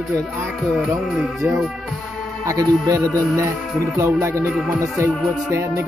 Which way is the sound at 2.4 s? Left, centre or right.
Right.